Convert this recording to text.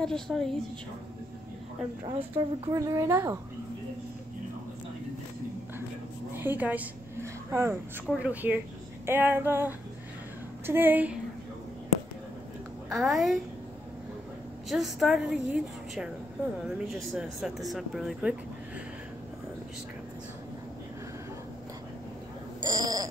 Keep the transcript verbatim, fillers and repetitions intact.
I just started a YouTube channel, and I'll start recording right now. Hey guys, um, Squirtle here, and uh, today I just started a YouTube channel. Hold on, let me just uh, set this up really quick. Uh, let me just grab this.